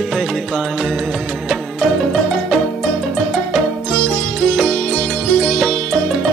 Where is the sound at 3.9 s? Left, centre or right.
Left.